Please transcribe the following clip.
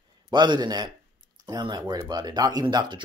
But other than that, I'm not worried about it. Even Dr.